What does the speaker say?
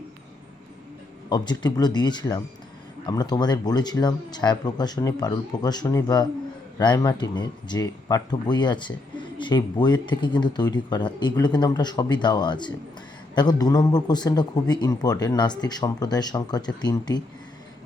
অবজেক্টিভগুলো দিয়েছিলাম, আমরা তোমাদের বলেছিলাম ছায়া প্রকাশনী, পারুল প্রকাশনী বা রায়মার্টিনের যে পাঠ্য বই আছে সেই বইয়ের থেকে কিন্তু তৈরি করা, এগুলো কিন্তু আমরা সবই দেওয়া আছে। দেখো, 2 নম্বর কোশ্চেনটা খুবই ইম্পর্টেন্ট। নাস্তিক সম্প্রদায়ের সংখ্যা হচ্ছে 3টি।